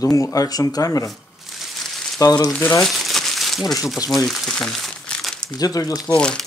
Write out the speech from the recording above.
Думал, экшн камера. Стал разбирать. Ну, решил посмотреть, что там. Где-то увидел слово.